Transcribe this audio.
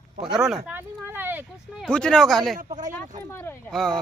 पकड़ो ना। ताली माला है, कुछ नहीं। कुछ नहीं होगा, ले। हाँ।